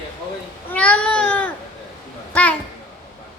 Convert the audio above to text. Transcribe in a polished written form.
ไป